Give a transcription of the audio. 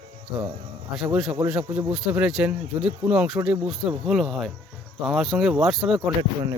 তো আশা করি সকলে সব কিছু বুঝতে পেরেছেন। যদি কোনো অংশটি বুঝতে ভুল হয় তো আমার সঙ্গে হোয়াটসঅ্যাপে কন্ট্যাক্ট করে নেবেন।